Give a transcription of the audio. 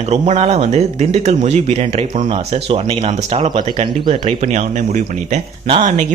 எனக்கு ரொம்ப நாளாக வந்து திண்டுக்கல் முஜீப் பிரியாணி ட்ரை பண்ணணும்னு ஆசை. ஸோ அன்றைக்கி நான் அந்த ஸ்டாலை பார்த்து கண்டிப்பாக ட்ரை பண்ணி ஆகணும்னு முடிவு பண்ணிட்டேன். நான் அன்றைக்கி.